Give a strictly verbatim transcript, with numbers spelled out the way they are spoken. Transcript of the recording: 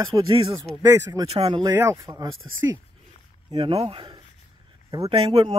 That's what Jesus was basically trying to lay out for us to see. You know, everything wouldn't